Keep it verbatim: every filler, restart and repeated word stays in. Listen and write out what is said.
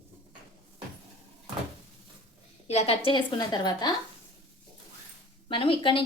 ఇలా కట్ చేసేసుకున్న తర్వాత మనం ఇక్కడి నుంచి.